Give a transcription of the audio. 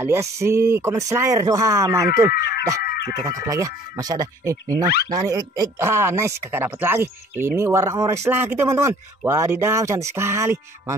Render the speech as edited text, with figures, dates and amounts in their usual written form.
Alias si Common Slayer. Wah, mantul. Dah, kita tangkap lagi ya. Masih ada. Ini nah, nice, kakak dapat lagi. Ini warna orange lagi teman-teman. Wadidaw, cantik sekali.